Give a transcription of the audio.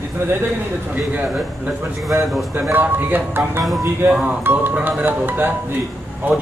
जितना चाहिए कि नहीं लक्ष्मण? ठीक है, लक्ष्मण सिंह मेरा दोस्त है मेरा, ठीक है। काम करना ठीक है। हाँ, बहुत पुराना मेरा दोस्त है। जी। और।